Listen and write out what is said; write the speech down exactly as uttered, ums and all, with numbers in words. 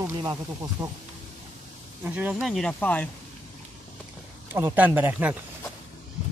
Problémákat okoztok. És hogy az mennyire fáj adott embereknek.